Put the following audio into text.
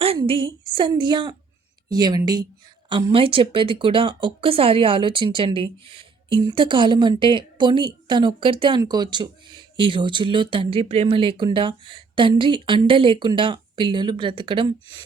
అంది సంధ్య. ఏవండి, అమ్మాయి చెప్పేది కూడా ఒక్కసారి ఆలోచించండి. ఇంతకాలం అంటే పోనీ తనొక్కరితే అనుకోవచ్చు. ఈ రోజుల్లో తండ్రి ప్రేమ లేకుండా, తండ్రి అండ లేకుండా పిల్లలు బ్రతకడం.